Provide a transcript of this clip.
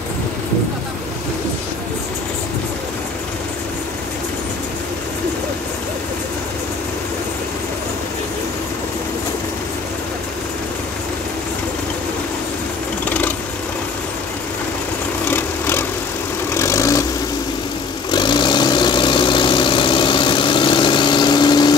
(no speech)